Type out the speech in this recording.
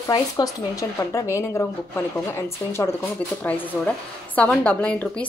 Price cost mention பண்ணுறேன், வேணுங்கிறவங்க book பண்ணிக்கோங்க. அண்ட் ஸ்க்ரீன்ஷாட் எடுத்துக்கோங்க வித் ப்ரைஸஸோட. 799 ருபீஸ்.